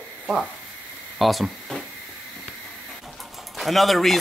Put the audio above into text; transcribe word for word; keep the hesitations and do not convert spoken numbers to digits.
Fuck. Awesome. Another reason.